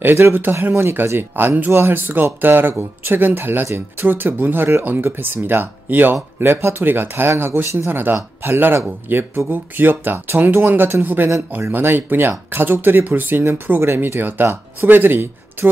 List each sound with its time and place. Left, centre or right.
0.0 s speech: right